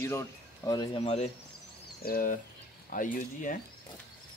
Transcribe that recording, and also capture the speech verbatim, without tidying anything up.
Zero और ये हमारे आई ओ जी हैं।